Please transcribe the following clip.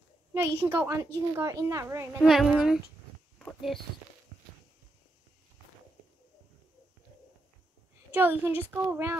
No, you can go on. You can go in that room. And Wait, I'm gonna put this. Joel, you can just go around.